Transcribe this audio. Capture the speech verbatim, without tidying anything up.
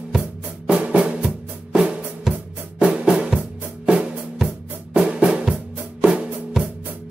(no speech)